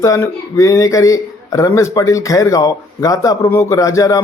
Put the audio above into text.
वेणेकरी, रमेश पाटील खैरगाव, गाथा प्रमुख राजाराम.